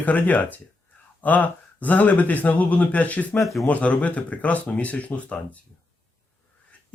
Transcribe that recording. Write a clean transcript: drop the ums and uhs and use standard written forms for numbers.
Радіація. А заглибитись на глибину 5-6 метрів, можна робити прекрасну місячну станцію.